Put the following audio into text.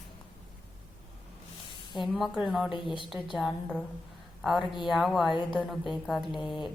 ಹೆಣ್ಮಕ್ಳು ನೋಡಿ ಎಷ್ಟು ಜಾಣರು, ಅವ್ರಿಗೆ ಯಾವ ಆಯುಧನೂ ಬೇಕಾಗಲೇ.